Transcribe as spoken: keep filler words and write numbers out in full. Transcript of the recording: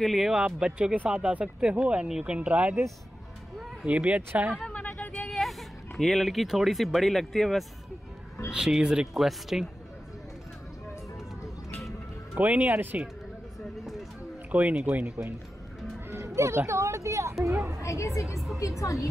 के लिए आप बच्चों के साथ आ सकते हो and you can try this. ये भी अच्छा है। मना कर दिया गया है। ये लड़की थोड़ी सी बड़ी लगती है बस, she is requesting. कोई नहीं अर्शी, कोई नहीं कोई नहीं कोई नहीं, होता। तोड़ दिया। I guess it is for kids only.